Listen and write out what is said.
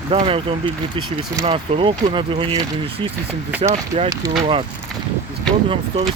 Даний автомобіль 2018 року на двигуні 1.6 85 кВт із пробігом.